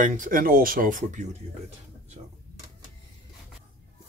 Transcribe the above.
And also for beauty a bit. So.